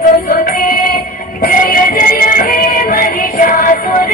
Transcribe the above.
जय जय हे महिषासुर.